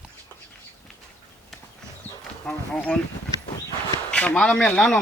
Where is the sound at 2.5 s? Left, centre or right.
Centre.